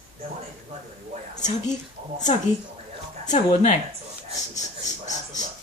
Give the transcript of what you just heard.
De van egy nagyon jó ajánlatom. Szagi? Szagi? Szagold meg!